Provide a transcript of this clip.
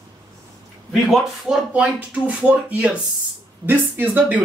We got 4.24 years. This is the duration.